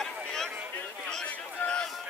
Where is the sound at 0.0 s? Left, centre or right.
Centre.